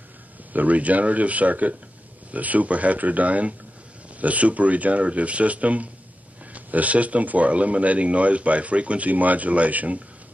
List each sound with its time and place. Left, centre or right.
0.5 s speech: right